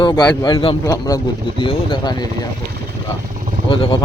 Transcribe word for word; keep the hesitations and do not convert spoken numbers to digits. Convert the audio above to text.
Guys, welcome to আমরা গুদগুদি। ও দেখান area, ও দেখো।